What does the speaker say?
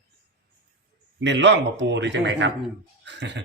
เน้นร่องมาปูหรือจังไหนครับ